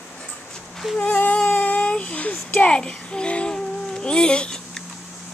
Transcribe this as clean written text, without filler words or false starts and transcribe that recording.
He's dead.